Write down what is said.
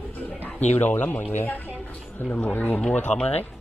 Nhiều đồ lắm mọi người ơi, nên là mọi người mua thoải mái.